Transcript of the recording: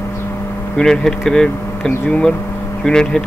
Unit hit create consumer, unit hit.